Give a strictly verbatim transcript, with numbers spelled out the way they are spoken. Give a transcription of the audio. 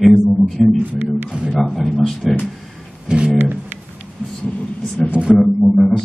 映像の権利という壁がありまして、でそうですね、僕も流し